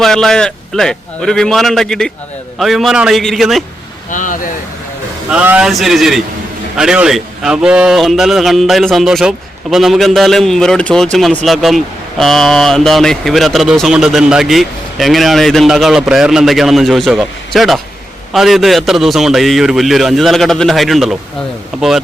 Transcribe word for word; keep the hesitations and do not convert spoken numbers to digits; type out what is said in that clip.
വൈറലായ അല്ലേ, ഒരു വിമാനം ഉണ്ടാക്കിയിട്ട്, ആ വിമാനമാണോ ഈ ഇരിക്കുന്നത്? ആ ശരി ശരി, അടിപൊളി. അപ്പോൾ എന്തായാലും കണ്ടതിൽ സന്തോഷം. അപ്പോൾ നമുക്ക് എന്തായാലും ഇവരോട് ചോദിച്ച് മനസ്സിലാക്കാം, ആ, എന്താണ് ഇവർ എത്ര ദിവസം കൊണ്ട് ഇത് ഉണ്ടാക്കി, എങ്ങനെയാണ് ഇത് ഉണ്ടാക്കാനുള്ള പ്രേരണ എന്തൊക്കെയാണെന്ന് ചോദിച്ചു നോക്കാം. ചേട്ടാ, ആദ്യം ഇത് എത്ര ദിവസം കൊണ്ടാണ് ഈ ഒരു വലിയൊരു അഞ്ച് നില കെട്ടിടത്തിന്റെ ഹൈറ്റ് ഉണ്ടല്ലോ, അപ്പോൾ?